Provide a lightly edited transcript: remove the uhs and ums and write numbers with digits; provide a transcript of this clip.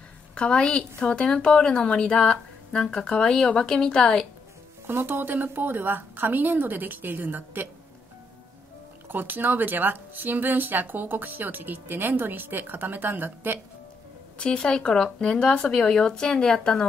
かわいいトーテムポールの森だ。なんかかわいいお化けみたい。このトーテムポールは紙粘土でできているんだって。こっちのオブジェは新聞紙や広告紙をちぎって粘土にして固めたんだって。小さい頃、粘土遊びを幼稚園でやったの。